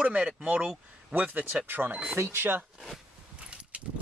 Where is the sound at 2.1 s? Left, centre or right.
Right.